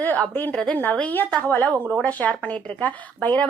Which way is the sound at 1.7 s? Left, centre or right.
Right.